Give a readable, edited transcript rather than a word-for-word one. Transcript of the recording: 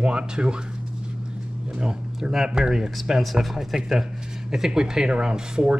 Want to. You know, they're not very expensive. I think we paid around 40.